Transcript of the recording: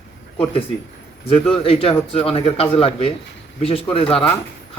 করতেছি, যেহেতু এইটা হচ্ছে অনেকের কাজে লাগবে, বিশেষ করে যারা।